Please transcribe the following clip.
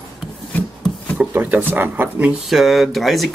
Guckt euch das an. Hat mich 3 Sekunden.